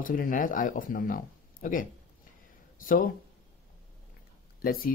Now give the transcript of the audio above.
Also written as I of num now. Okay, so let's see.